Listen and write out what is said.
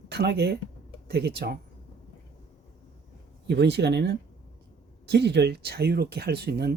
나타나게 되겠죠. 이번 시간에는 길이를 자유롭게 할 수 있는